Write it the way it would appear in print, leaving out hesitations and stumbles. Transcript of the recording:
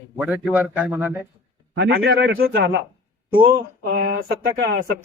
वडेट्टीवार काय म्हणाले? आणि ट्रॅप जो झाला तो सत्ता.